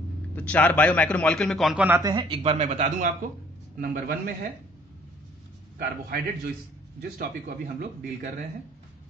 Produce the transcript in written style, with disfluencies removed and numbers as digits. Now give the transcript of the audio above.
तो चार बायोमैक्रोमोलिक्यूल में कौन कौन आते हैं एक बार मैं बता दूं आपको। नंबर 1 में है कार्बोहाइड्रेट, जो जिस टॉपिक को अभी हम लोग डील कर रहे हैं।